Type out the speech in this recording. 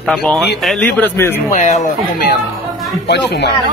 Tá bom, é libras mesmo. Filma ela comendo. Pode filmar.